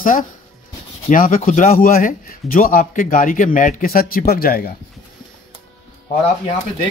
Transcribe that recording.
सा यहाँ पे खुदरा हुआ है जो आपके गाड़ी के मैट के साथ चिपक जाएगा। और आप यहाँ पे देख